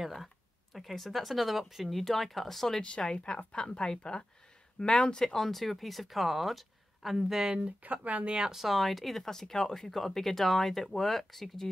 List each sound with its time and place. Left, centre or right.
0.0 s speech: centre
2.8 s speech: left; by 7.4 s centre
7.6 s speech: right
8.5 s speech: centre